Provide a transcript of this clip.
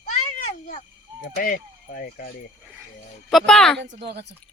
गप्प आहे, पाय काढे. पप्पा. त्यांचं दोघाचं.